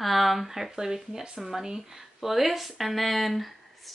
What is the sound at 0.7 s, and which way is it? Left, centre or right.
Speech, centre.